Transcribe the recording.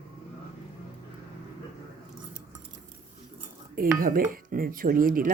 এইভাবে ছড়িয়ে দিলাম।